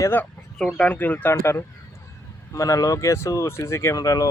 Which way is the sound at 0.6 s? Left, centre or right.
Centre.